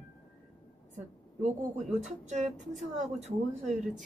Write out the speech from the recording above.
그래서 요 첫 줄 풍성하고 좋은 소유를.